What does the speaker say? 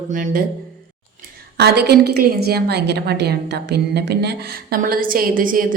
കൊടുക്കുന്നുണ്ട്. ആദ്യമൊക്കെ എനിക്ക് ക്ലീൻ ചെയ്യാൻ ഭയങ്കര മടിയാണ് കേട്ടോ. പിന്നെ പിന്നെ നമ്മളത് ചെയ്ത് ചെയ്ത്.